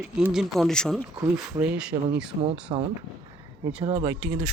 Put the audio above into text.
Engine condition খুবই fresh এবং smooth sound. এছাড়া বাইকটি কিন্তু।